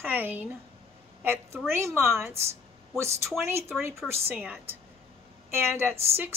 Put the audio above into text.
Pain at 3 months was 23%, and at 6